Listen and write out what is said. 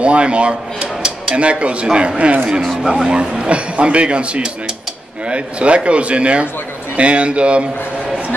Lymar, and that goes in there. You know, a little more. I'm big on seasoning. All right, so that goes in there, and.